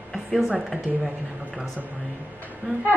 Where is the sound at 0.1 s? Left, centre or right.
Centre.